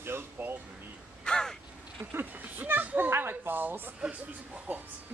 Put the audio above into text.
Yeah, those balls are neat. I like balls. Christmas balls.